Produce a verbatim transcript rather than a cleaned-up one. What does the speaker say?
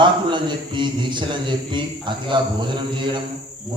అని చెప్పి, దీక్షలని చెప్పి అతిగా భోజనం చేయడం.